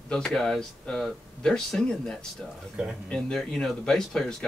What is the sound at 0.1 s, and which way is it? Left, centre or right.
Speech, centre.